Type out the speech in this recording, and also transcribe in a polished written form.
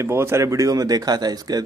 बहुत सारे वीडियो में देखा था इसके।